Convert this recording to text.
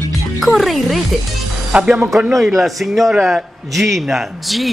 Corre in rete. Abbiamo con noi la signora Gina.